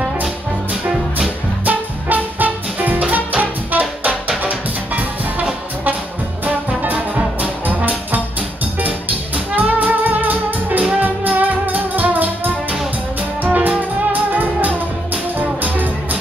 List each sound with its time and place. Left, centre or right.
1.7 s music: right
13.4 s music: right